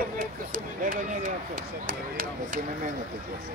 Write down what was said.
Gledaj njega na to. Da se ne menja te koš.